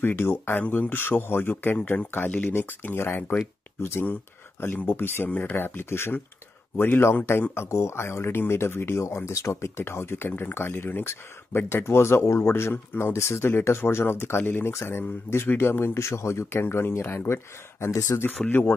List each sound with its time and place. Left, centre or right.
0.0 s speech: left
7.5 s speech: left
16.6 s speech: left
18.5 s speech: left